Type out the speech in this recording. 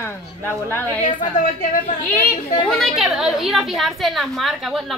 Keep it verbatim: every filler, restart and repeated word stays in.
La volada esa. Y uno hay que ir a fijarse en las marcas. Bueno, la